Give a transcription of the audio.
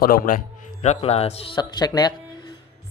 To đùng này, rất là sắc nét.